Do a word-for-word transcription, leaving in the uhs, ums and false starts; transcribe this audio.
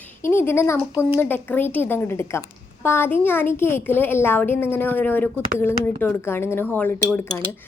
ഇനി ഇതിനെ നമുക്കൊന്ന് ഡെക്കറേറ്റ് ചെയ്ത് അങ്ങോട്ട് എടുക്കാം. അപ്പോൾ ആദ്യം ഞാൻ ഈ കേക്കിൽ എല്ലാവിടെയും ഇങ്ങനെ ഓരോരോ കുത്തുകൾ ഇങ്ങനെ ഇട്ട് കൊടുക്കുകയാണ്, ഇങ്ങനെ ഹോളിട്ട് കൊടുക്കുകയാണ്.